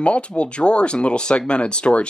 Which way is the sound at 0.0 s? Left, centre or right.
Left.